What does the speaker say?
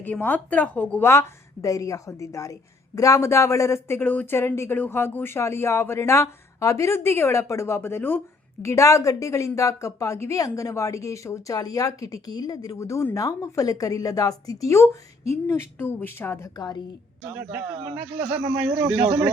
ಮಾತ್ರ ಹೋಗುವ ಧೈರ್ಯ ಹೊಂದಿದ್ದಾರೆ. ಗ್ರಾಮದ ಒಳರಸ್ತೆಗಳು, ಚರಂಡಿಗಳು ಹಾಗೂ ಶಾಲೆಯ ಆವರಣ ಅಭಿವೃದ್ಧಿಗೆ ಒಳಪಡುವ ಬದಲು ಗಿಡ ಗಡ್ಡೆಗಳಿಂದ ಕಪ್ಪಾಗಿವೆ. ಅಂಗನವಾಡಿಗೆ ಶೌಚಾಲಯ, ಕಿಟಕಿ ಇಲ್ಲದಿರುವುದು, ನಾಮಫಲಕರಿಲ್ಲದ ಸ್ಥಿತಿಯು ಇನ್ನಷ್ಟು ವಿಷಾದಕಾರಿ. ಸರ್, ನಮ್ಮ ಇವರು ಕೆಲಸ.